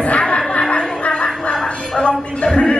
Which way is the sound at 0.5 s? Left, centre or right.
Left.